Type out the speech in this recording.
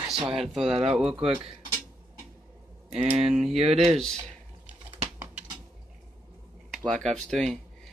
So I had to throw that out real quick. And here it is. Black Ops 3.